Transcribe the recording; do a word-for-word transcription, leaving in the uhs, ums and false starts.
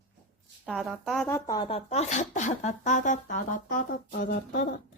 따다 따다 따다 따다 따다 따다 따다 따다 따다 따다.